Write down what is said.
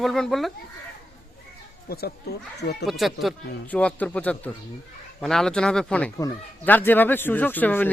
বলবেন বললেন? 75, 74। 75, 74, 75, মানে আলোচনা হবে ফোনে। ফোনে। যার যেভাবে সুযোগ সেভাবে।